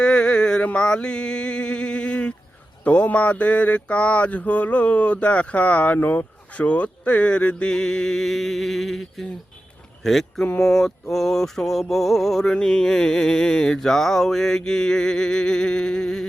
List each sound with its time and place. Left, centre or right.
0.0 s mantra: centre
10.0 s speech: centre
10.6 s a sound: centre